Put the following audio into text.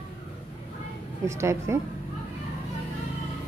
इस टाइप से।